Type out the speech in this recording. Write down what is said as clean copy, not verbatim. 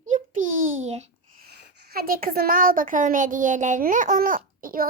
Yuppi. Hadi kızım, al bakalım hediyelerini. Onu.